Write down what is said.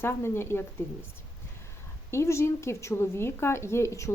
Досягнення і активність. І в жінки, і в чоловіка є і.